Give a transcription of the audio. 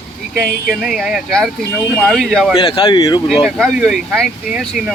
ઈ કઈ કે નહીં, અહીંયા 4 થી 9માં આવી જવાનું. એને ખાવી રૂબરૂ. એને ખાવી હોય 60 થી 80.